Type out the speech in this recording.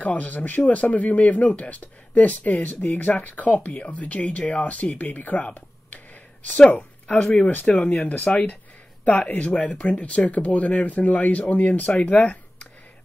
Because, as I'm sure some of you may have noticed, this is the exact copy of the JJRC Baby Crab. So, as we were still on the underside, that is where the printed circuit board and everything lies on the inside there.